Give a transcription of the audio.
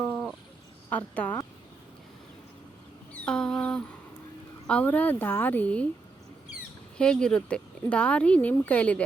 ಅರ್ಥ, ಅವರ ದಾರಿ ಹೇಗಿರುತ್ತೆ, ದಾರಿ ನಿಮ್ಮ ಕೈಲಿದೆ.